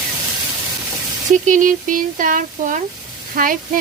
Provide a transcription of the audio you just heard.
চিকেনের পিস দেওয়ার পর হাই ফ্লেম।